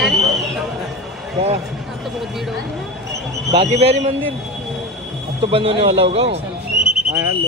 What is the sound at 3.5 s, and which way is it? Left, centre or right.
Speech, centre.